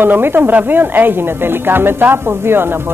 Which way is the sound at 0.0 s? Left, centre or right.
Right.